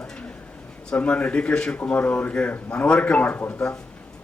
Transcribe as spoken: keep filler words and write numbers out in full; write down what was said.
ಸನ್ಮಾನ್ಯ D K Shivakumar ಅವರಿಗೆ ಮನವರಿಕೆ ಮಾಡಿಕೊಡ್ತಾ.